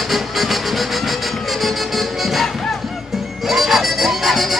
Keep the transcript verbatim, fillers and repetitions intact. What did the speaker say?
(no speech)